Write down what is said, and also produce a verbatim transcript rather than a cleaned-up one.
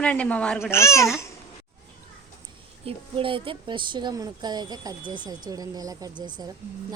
మా వారు కూడా, ఓకేనా? ఇప్పుడైతే ఫ్రెష్గా మునక్కాయలు అయితే కట్ చేశారు. చూడండి ఎలా కట్ చేశారు.